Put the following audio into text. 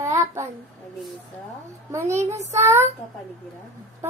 Harapan. Malinis ang Malinis ang kapaligiran.